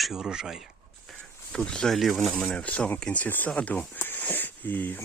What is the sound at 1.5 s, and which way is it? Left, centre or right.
Speech, centre.